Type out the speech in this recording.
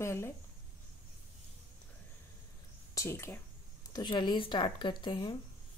पहले, ठीक है, तो चलिए स्टार्ट करते हैं।